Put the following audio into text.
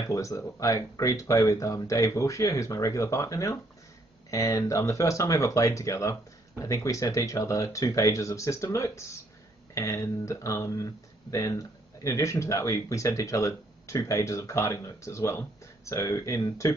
Is that I agreed to play with Dave Wilshier, who's my regular partner now. And the first time we ever played together, I think we sent each other 2 pages of system notes, and then in addition to that, we sent each other 2 pages of carding notes as well. So in 2